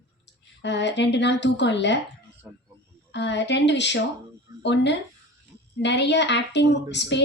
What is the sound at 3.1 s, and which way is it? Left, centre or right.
A woman's voice, left.